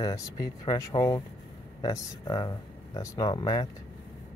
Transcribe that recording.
Speed threshold, that's not met.